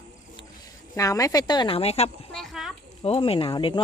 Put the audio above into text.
หนาวไหมไฟเตอร์หนาวไหมครับ ไม่ครับ โอ้ไม่หนาวเด็กน้อย